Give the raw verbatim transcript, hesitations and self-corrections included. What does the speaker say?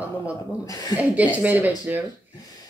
Anlamadım ama. Geçmeni bekliyorum.